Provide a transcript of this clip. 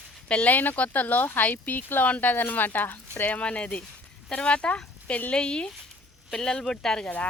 పెళ్ళైన కొత్తలో హై పీక్లో ఉంటుంది అనమాట ప్రేమ అనేది. తర్వాత పెళ్ళయ్యి పిల్లలు పుడతారు కదా.